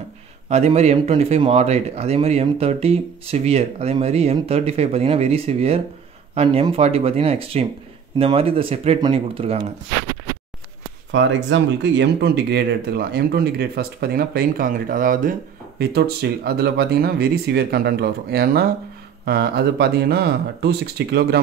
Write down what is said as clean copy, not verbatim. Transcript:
அதே மாதிரி M25 moderate, அதே மாதிரி M30 severe, அதே மாதிரி M35 பார்த்தீங்கன்னா very severe, and M40 பார்த்தீங்கன்னா எக்ஸ்ட்ரீம். இந்த மாதிரி இதை செப்பரேட் பண்ணி கொடுத்துருக்காங்க. ஃபார் எக்ஸாம்பிளுக்கு M20 great எடுத்துக்கலாம். M20 great first பார்த்தீங்கன்னா பிளைன் காங்கிரீட், அதாவது வித்தவுட் ஸ்டீல். அதில் பார்த்தீங்கன்னா வெரி சிவியர் கண்டென்ட்டில் வரும். ஏன்னா அது பார்த்தீங்கன்னா 260 கிலோகிராம்.